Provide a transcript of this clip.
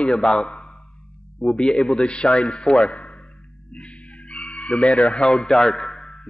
About will be able to shine forth no matter how dark.